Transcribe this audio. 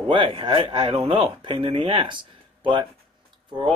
Way. I don't know. Pain in the ass. But for